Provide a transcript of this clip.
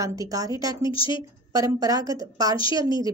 ક્રાંતિકારી ટેકનિક છે. પરંપરાગત પાર્શિયલ ની.